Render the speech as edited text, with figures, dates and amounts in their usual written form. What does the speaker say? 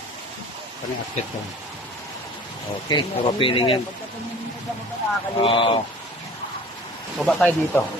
Kami akit kami. Okay, puro feeling yan. Baba tayo dito.